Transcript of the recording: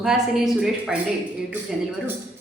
Suhasini Suresh Pande YouTube चॅनलवरून.